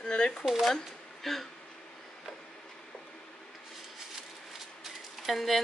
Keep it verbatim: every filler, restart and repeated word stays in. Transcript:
Another cool one. And then